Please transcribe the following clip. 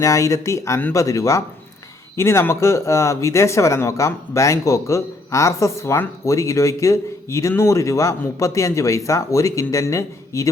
10,050 രൂപ. ഇനി നമുക്ക് വിദേശ വില നോക്കാം. ബാങ്കോക്ക് RSS 1 ഒരു കിലോയ്ക്ക് 200 രൂപ 35 പൈസ, ഒരു കിൻഡലിന്.